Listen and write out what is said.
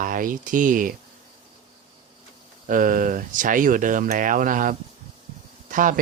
ายที่ ใช้อยู่เดิมแล้วนะครับ ถ้าเป็น